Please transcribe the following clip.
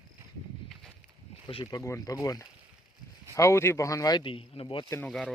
પછી ભગવાન ભગવાન. હવથી પહન વાયતી અને 72નો ગારો.